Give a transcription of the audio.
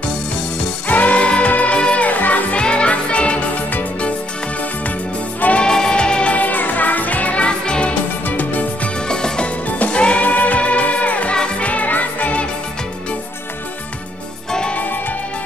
Rame-rame. Rame-rame. Rame-rame.